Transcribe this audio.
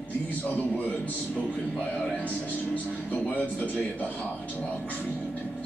These are the words spoken by our ancestors, the words that lay at the heart of our creed.